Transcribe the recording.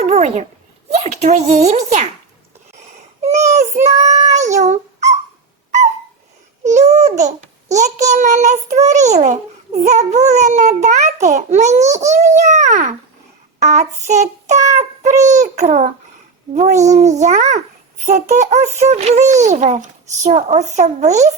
Тобою. Як твоє ім'я? Не знаю. Люди, які мене створили, забули надати мені ім'я. А це так прикро, бо ім'я — це те особливе, що особисто.